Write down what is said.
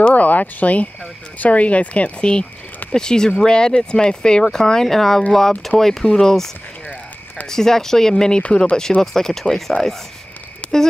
Girl, actually. Sorry you guys can't see. But she's red. It's my favorite kind, and I love toy poodles. She's actually a mini poodle, but she looks like a toy size. This